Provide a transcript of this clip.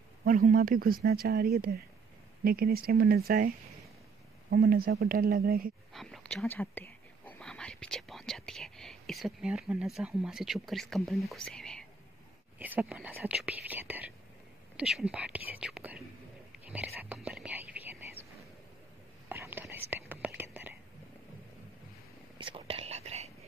और हुमा भी घुसना चाह रही है इधर, लेकिन इस टाइम मुनज़्ज़ा है और मुनज़्ज़ा को डर लग रहा है कि हम लोग जहाँ जाते हैं हुमा हमारे पीछे पहुँच जाती है। इस वक्त मैं और मुनज़्ज़ा हुमा से छुप कर इस कंबल में घुसे हुए हैं। इस वक्त मुनज़्ज़ा छुपी हुई है इधर, दुश्मन पार्टी से छुप कर। ये मेरे साथ कंबल में आई हुई है ना इस वक्त, और हम दोनों इस टाइम कंबल के अंदर हैं। इसको डर लग रहा है।